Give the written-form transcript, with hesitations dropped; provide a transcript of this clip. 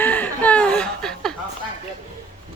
เอาตั้งเจ็ด